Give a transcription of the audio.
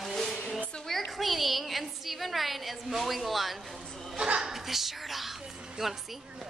So we're cleaning, and Stephen Ryan is mowing the lawn with his shirt off. You want to see?